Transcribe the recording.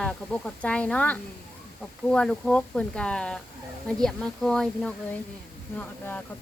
ขอบอกขอบใจเนาะ ครอบครัวลูกโคกเพิ่นก็ มาเยี่ยมมาคอยพี่น้องเอ้ยเนาะก็ขอบ